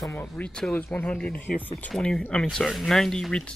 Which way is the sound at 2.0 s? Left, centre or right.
Centre.